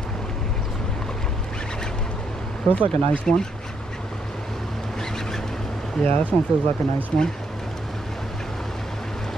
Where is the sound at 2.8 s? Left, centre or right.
Left.